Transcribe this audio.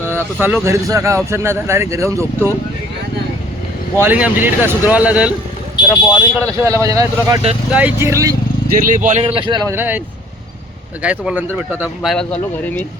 आता चाललो घरी, दुसरा काय ऑप्शन नाही, डायरेक्ट घरी जाऊन झोपतो. बॉलिंग आमची नीट काय सुधरवायला लागेल जरा, बॉलिंगकडे लक्ष द्यायला पाहिजे. काय तुला काय वाटतं? काय जिरली. जिरली, बॉलिंगकडे लक्ष द्यायला पाहिजे ना काय. तर काय तुम्हाला नंतर भेटतो आता, बाय बाय, चाललो घरी मी.